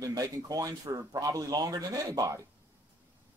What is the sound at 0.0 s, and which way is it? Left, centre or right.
Speech, right.